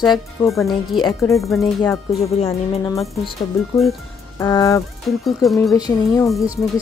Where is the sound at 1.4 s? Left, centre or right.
Centre.